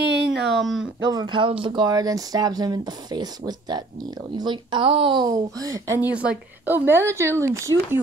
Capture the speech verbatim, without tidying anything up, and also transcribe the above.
Um, overpowers the guard and stabs him in the face with that needle. He's like, ow! And he's like, oh, Manager Lin, shoot you.